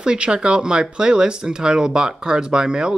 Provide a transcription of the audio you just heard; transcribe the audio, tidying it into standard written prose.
Definitely check out my playlist entitled Bought Cards by Mail.